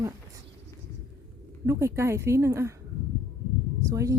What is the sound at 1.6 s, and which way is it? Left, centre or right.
A woman's voice, centre.